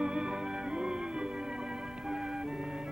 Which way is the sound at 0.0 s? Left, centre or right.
Centre.